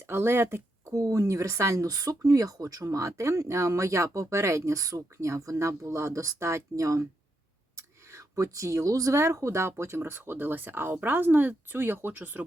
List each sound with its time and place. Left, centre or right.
0.0 s speech: right
0.9 s speech: right
7.8 s a sound: right
9.1 s speech: right